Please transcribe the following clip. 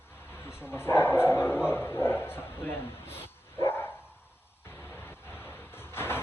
Hindi siya masikip, hindi siya maluwag. Sakto yan.